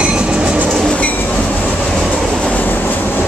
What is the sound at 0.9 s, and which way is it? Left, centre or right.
Train, left.